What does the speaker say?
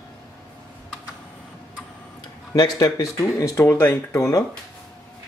Next step is to install the ink toner.